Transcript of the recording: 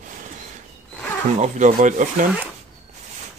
Kann man auch wieder weit öffnen.